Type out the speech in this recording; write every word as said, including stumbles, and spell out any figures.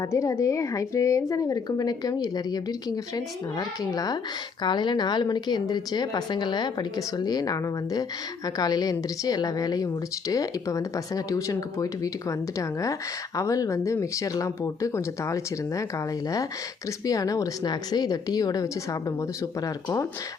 Radhe Radhe. Hi friends, அனைவருக்கும் வணக்கம். எல்லோரும் எப்படி இருக்கீங்க ஃப்ரெண்ட்ஸ்? நல்லா இருக்கீங்களா? காலையில் நாலு மணிக்கு எந்திரிச்சு பசங்களை படிக்க சொல்லி நானும் வந்து காலையில் எந்திரிச்சு எல்லா வேலையும் முடிச்சுட்டு இப்போ வந்து பசங்க டியூஷனுக்கு போயிட்டு வீட்டுக்கு வந்துட்டாங்க. அவல் வந்து மிக்சர்லாம் போட்டு கொஞ்சம் தாளிச்சிருந்தேன் காலையில். கிறிஸ்பியான ஒரு ஸ்நாக்ஸு. இதை டீயோடு வச்சு சாப்பிடும்போது சூப்பராக இருக்கும்.